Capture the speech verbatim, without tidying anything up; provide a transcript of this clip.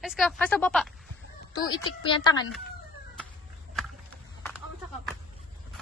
Let's go. Kasih tahu bapak. Tu itik punya tangan. Aku cakap.